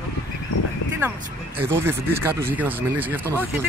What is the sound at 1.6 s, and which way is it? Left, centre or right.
Speech, centre.